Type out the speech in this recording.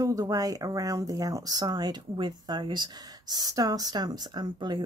All the way around the outside with those star stamps and blue.